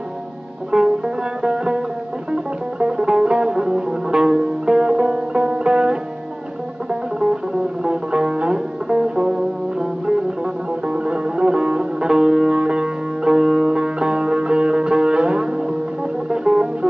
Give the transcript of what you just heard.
(no speech)